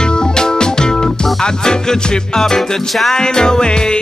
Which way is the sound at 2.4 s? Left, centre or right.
Centre.